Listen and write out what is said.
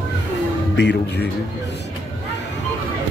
Beetlejuice.